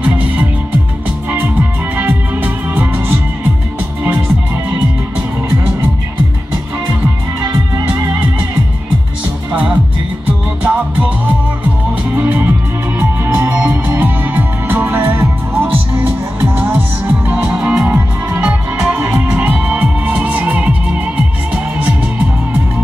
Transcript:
Caffè. Non lo so, questa notte ti troverò. Sono partito da Bolo con le luci della sera. Forse tu mi stai aspettando.